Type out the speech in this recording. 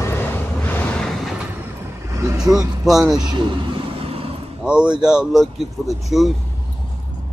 The Truth Punisher. Always out looking for the truth.